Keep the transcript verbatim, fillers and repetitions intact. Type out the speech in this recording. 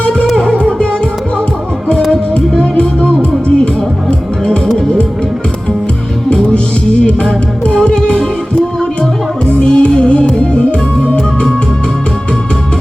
대놓고 기다려도 오지 않는 무심한 우리 도련님.